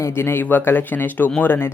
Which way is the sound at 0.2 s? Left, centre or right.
Left.